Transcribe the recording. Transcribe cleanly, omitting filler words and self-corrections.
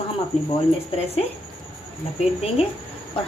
हम अपने बॉल में इस तरह से लपेट देंगे और।